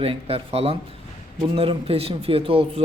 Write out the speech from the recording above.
Renkler falan. Bunların peşin fiyatı 30.